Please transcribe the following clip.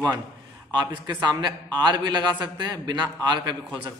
1। आप इसके सामने आर भी लगा सकते हैं, बिना आर का भी खोल सकते हैं।